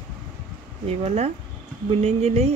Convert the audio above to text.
ये वाला बुनेंगे नहीं।